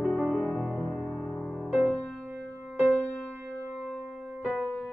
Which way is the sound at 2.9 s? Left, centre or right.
Left.